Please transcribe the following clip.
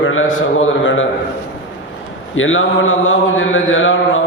சகோதரர்களே, எல்லாம் வல்ல அல்லாஹு ஜல்ல ஜலால்.